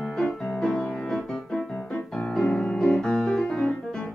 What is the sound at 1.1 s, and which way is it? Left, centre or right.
Piano, centre.